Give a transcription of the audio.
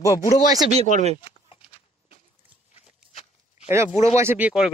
বুড়ো বয়সে বিয়ে করবে, এবার বুড়ো বয়সে বিয়ে করবে।